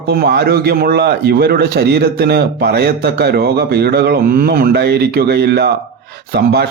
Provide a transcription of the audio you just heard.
ആരോഗ്യമുള്ള ഇവരുടെ ശരീരത്തിന് പറയത്തക്ക രോഗപീഠകളൊന്നും ഉണ്ടായിരിക്കുകയില്ല. സംഭാഷണ.